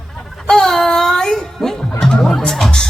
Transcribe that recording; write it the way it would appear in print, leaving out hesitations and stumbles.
เอ๋ย